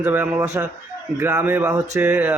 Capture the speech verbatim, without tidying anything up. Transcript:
যে ভাই আমার বাসা গ্রামে বা হচ্ছে।